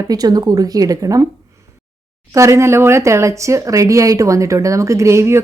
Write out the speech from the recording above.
തിളപ്പിച്ചൊന്ന് കുറുക്കിയെടുക്കണം. കറി നല്ലപോലെ തിളച്ച് റെഡിയായിട്ട് വന്നിട്ടുണ്ട്. നമുക്ക് ഗ്രേവി.